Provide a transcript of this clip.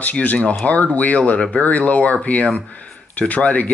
Using a hard wheel at a very low RPM to try to